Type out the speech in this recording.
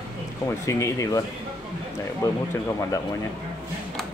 Không phải suy nghĩ gì luôn. Đấy, bơm hút chân không hoạt động luôn nhé.